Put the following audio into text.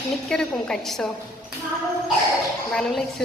কিরকম কাটছো? ভালো লাগছে?